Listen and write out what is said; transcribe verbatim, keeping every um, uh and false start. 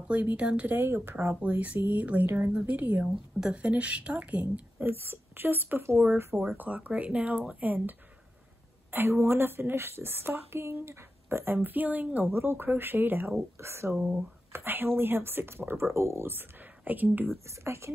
Probably be done today. You'll probably see later in the video the finished stocking. It's just before four o'clock right now, and I want to finish this stocking, but I'm feeling a little crocheted out, so I only have six more rows. I can do this. I can.